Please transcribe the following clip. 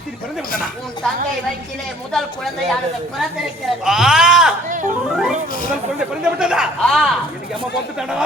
பிறந்து விட்டனா? உன் தங்கை வயிற்றிலே முதல் குழந்தையானது பிறந்திருக்கிறது. முதல் குழந்தை பிறந்து விட்டதா? ஆ. எனக்கு அம்மா பிறந்துட்டானா?